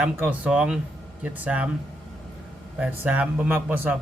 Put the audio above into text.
392 73 83บ่มักบ่สอบ